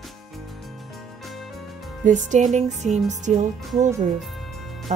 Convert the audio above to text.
This standing seam steel cool roof.